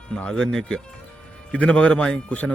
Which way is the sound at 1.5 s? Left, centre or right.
Left.